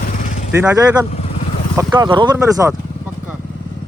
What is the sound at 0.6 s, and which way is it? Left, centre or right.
A man's voice, centre.